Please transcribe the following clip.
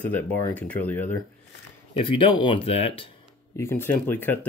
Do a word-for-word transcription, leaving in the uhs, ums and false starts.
Through that bar and control the other. If you don't want that, you can simply cut